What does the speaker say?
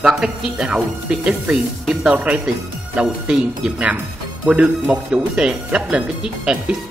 Và cái chiếc đại hội TSC Integrated đầu tiên Việt Nam vừa được một chủ xe lắp lên cái chiếc MX.